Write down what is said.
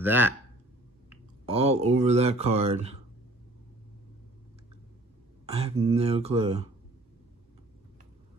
That all over that card. I have no clue.